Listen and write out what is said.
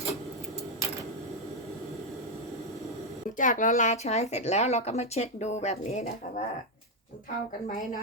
หลังจากเราลาใช้เสร็จแล้วเราก็มาเช็คดูแบบนี้นะคะว่ามันเท่ากันไหมนะ